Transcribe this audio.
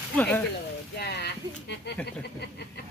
Iki lho, ya.